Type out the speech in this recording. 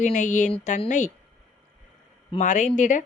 தன்னை மறைந்திட.